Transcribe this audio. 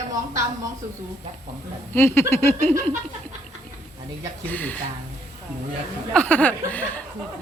มองต่ำมองสูง ยักษ์ผม อันนี้ยักษ์คิ้วอยู่ตา หมูยักษ์